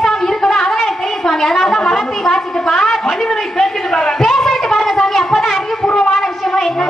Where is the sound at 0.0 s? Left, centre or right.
Centre.